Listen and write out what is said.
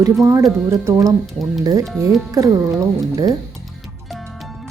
ഒരുപാട് ദൂരത്തോളം ഉണ്ട്, ഏക്കറുകളോളം ഉണ്ട്.